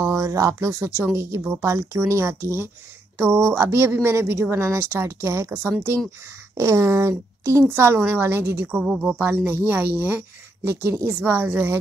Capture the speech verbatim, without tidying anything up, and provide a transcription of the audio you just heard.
और आप लोग सोचे होंगे कि भोपाल क्यों नहीं आती हैं, तो अभी अभी मैंने वीडियो बनाना स्टार्ट किया है। समथिंग तीन साल होने वाले हैं दीदी को, वो भोपाल नहीं आई हैं, लेकिन इस बार जो है।